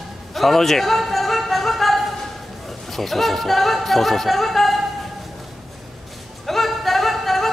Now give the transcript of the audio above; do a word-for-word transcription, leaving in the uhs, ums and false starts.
佐野寺。そうそうそうそう。そうそうそう。